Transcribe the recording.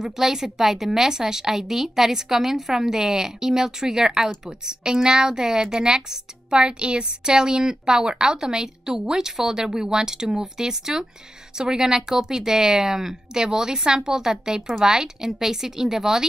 Replace it by the message ID that is coming from the email trigger outputs. And now the next part is telling PowerAutomate to which folder we want to move this to. So we're gonna copy the body sample that they provide and paste it in the body.